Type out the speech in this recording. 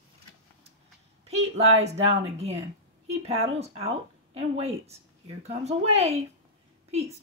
Pete lies down again. He paddles out and waits. Here comes a wave. Pete